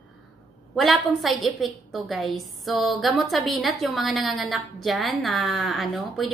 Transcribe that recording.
Wala pong side effect to, guys. So, gamot sa binat, yung mga nanganganak dyan na ano, pwede.